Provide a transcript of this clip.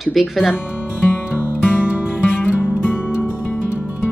Too big for them.